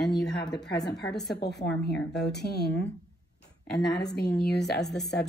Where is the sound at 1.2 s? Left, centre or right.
Left.